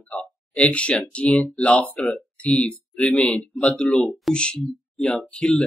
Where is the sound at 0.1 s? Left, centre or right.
Centre.